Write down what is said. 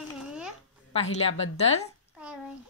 पाहिल्याबद्दल.